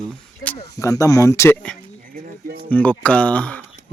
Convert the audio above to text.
Nkanta monche. Ngoka.